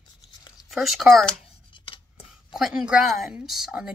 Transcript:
First card, Quentin Grimes on the